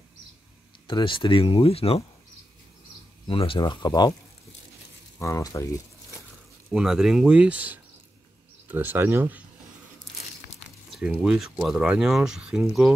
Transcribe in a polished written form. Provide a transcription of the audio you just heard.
Tres tringuis, ¿no? Una se me ha escapado. Ah, no está aquí. Una tringuis, 3 años. Tringuis, 4 años, 5.